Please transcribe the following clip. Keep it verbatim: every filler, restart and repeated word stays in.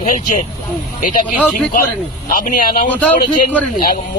ফেলছে, এটা কি কোথাও ঠিক শৃঙ্খলা? করেনি। আপনি অ্যানাউন্স কোথাও ঠিক করেছেন করেনি। এক-।